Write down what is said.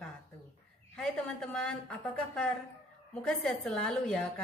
Wabarakatuh. Hai teman-teman, apa kabar? Moga sehat selalu ya.